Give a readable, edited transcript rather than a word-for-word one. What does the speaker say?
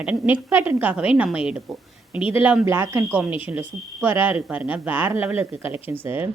Neck பேட்டர்னுக்காகவே நம்ம எடுப்போம். And இதெல்லாம் பிளாக் அண்ட் காம்பினேஷனில் சூப்பராக இருக்கு பாருங்கள். வேறு லெவலில் இருக்குது கலெக்ஷன்ஸு.